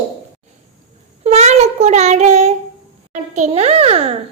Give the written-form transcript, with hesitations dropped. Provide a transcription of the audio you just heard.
வாழக்கூடாது அப்படின்னா.